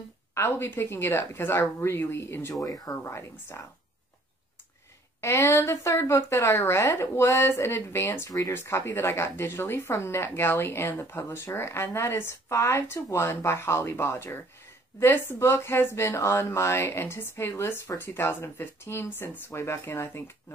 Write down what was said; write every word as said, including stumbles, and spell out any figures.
I will be picking it up because I really enjoy her writing style. And the third book that I read was an advanced reader's copy that I got digitally from NetGalley and the publisher, and that is Five to One by Holly Bodger. This book has been on my anticipated list for two thousand fifteen since way back in, I think,